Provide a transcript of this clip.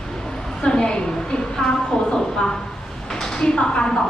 ส่วนใหญ่ติดภาพโฆษกปะ ที่ต่อการตอบ